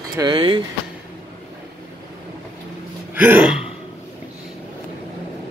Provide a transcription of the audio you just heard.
Okay.